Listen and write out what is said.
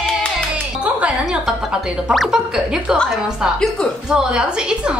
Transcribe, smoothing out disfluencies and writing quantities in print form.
今回何を買ったかというと、バックパック、リュックを買いました。リュック。そうで、私いつも